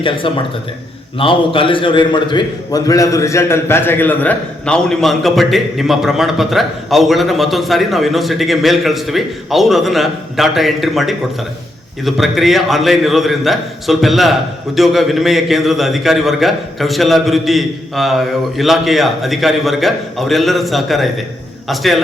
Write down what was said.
ಕೆಲಸ ಮಾಡ್ತತೆ. ನಾವು ಕಾಲೇಜಿನವ್ರು ಏನು ಮಾಡ್ತೀವಿ, ಒಂದು ವೇಳೆ ಅದು ರಿಸಲ್ಟ್ ಅಲ್ಲಿ ಪ್ಯಾಚ್ ಆಗಿಲ್ಲ ಅಂದ್ರೆ ನಾವು ನಿಮ್ಮ ಅಂಕಪಟ್ಟಿ, ನಿಮ್ಮ ಪ್ರಮಾಣ ಪತ್ರ ಅವುಗಳನ್ನು ಮತ್ತೊಂದು ಸಾರಿ ನಾವು ಯೂನಿವರ್ಸಿಟಿಗೆ ಮೇಲ್ ಕಳಿಸ್ತೀವಿ. ಅವರು ಅದನ್ನು ಡಾಟಾ ಎಂಟ್ರಿ ಮಾಡಿ ಕೊಡ್ತಾರೆ. ಇದು ಪ್ರಕ್ರಿಯೆ ಆನ್ಲೈನ್ ಇರೋದ್ರಿಂದ ಸ್ವಲ್ಪ ಎಲ್ಲ ಉದ್ಯೋಗ ವಿನಿಮಯ ಕೇಂದ್ರದ ಅಧಿಕಾರಿ ವರ್ಗ, ಕೌಶಲ್ಯಾಭಿವೃದ್ಧಿ ಇಲಾಖೆಯ ಅಧಿಕಾರಿ ವರ್ಗ, ಅವರೆಲ್ಲರ ಸಹಕಾರ ಇದೆ. ಅಷ್ಟೇ ಅಲ್ಲ.